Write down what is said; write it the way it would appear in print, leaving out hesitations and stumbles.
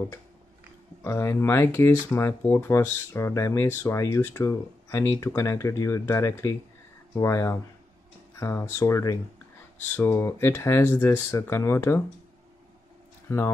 In my case, my port was damaged, so I need to connect it you directly via soldering. So it has this converter. Now.